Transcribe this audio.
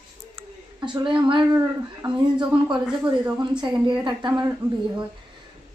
আসলে আমি যখন কলেজে পড়ি তখন সেকেন্ড ইয়ারে থাকতে আমার বিয়ে হয়।